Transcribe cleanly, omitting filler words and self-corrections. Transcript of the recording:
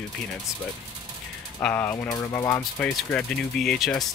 Peanuts, but went over to my mom's place, grabbed a new VHS.